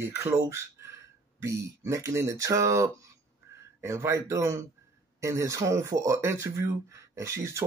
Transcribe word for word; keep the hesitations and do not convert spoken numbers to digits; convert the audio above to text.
Get close, be naked in the tub, invite them in his home for an interview, and she's talking.